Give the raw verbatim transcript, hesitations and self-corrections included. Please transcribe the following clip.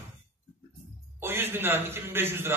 O yüz bin liranın iki bin beş yüz lira.